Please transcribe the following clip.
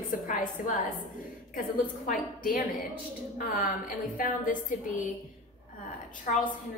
Surprise to us, because it looks quite damaged. And we found this to be Charles Henry.